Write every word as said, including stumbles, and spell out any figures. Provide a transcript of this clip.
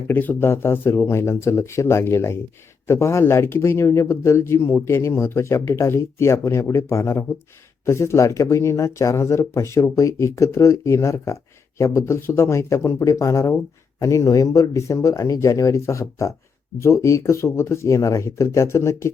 याकडे सुद्धा आता सर्व महिलांचं लक्ष लागलेलं आहे. तर पहा, लाडकी बहीण योजनेबद्दल जी मोठी आणि महत्त्वाची अपडेट आली ती आपण यापुढे पाहणार आहोत. तसेच लाडक्या बहिणींना चार हजार पाचशे रुपये एकत्र येणार का याबद्दल सुद्धा माहिती आपण पुढे पाहणार आहोत. आणि नोव्हेंबर, डिसेंबर आणि जानेवारीचा हप्ता जो एकसोबतच येणार आहे, तर त्याचं नक्की.